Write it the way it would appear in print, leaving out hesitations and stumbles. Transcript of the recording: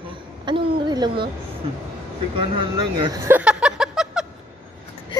Anong relo mo? Second hand lang eh.